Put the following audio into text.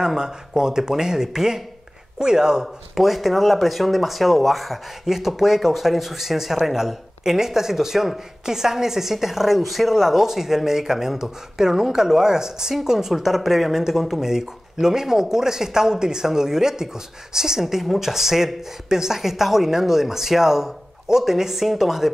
Cama, cuando te pones de pie, cuidado, puedes tener la presión demasiado baja y esto puede causar insuficiencia renal. En esta situación, quizás necesites reducir la dosis del medicamento, pero nunca lo hagas sin consultar previamente con tu médico. Lo mismo ocurre si estás utilizando diuréticos. Si sentís mucha sed, pensás que estás orinando demasiado o tenés síntomas de